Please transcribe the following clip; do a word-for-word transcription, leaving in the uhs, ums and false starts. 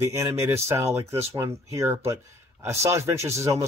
The animated style like this one here, but Asajj Ventress is almost